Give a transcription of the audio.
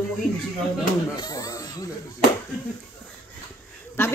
Ini sih kalau.